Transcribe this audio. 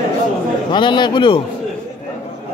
هذا الله يقبلوه.